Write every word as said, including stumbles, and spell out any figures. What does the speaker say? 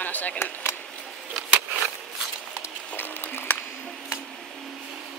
A second.